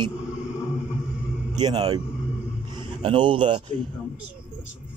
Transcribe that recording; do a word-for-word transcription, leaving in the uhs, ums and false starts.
You know, and all the Speed bumps.